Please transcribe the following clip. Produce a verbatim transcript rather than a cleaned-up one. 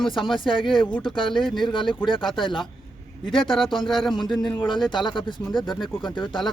ನಮಗೆ ಸಮಸ್ಯೆ ಆಗಿ ಊಟಕ್ಕಾಗಲಿ ನೀರಿಗಾಗಲಿ ಕುಡಿಯೋಕೆ ಆಗ್ತಾ ಇಲ್ಲ. ಇದೇ ಥರ ತೊಂದರೆ ಆದರೆ ಮುಂದಿನ ದಿನಗಳಲ್ಲಿ ತಾಲೂಕು ಆಫೀಸ್ ಮುಂದೆ ಧರಣಿ ಕೂತ್ಕೊಂತೀವಿ. ತಾಲೂಕು.